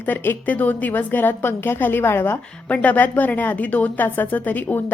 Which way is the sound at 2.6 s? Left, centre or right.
Left.